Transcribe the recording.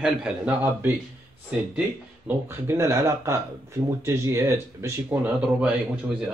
بحال بحال هنا A B C D. Donc قلنا العلاقة في المتجهات باش يكون هذا الرباعي متوازي.